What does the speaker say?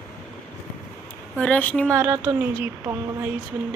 Rush नहीं मारा तो नहीं जीत पाऊंगा भाई इस बंदे।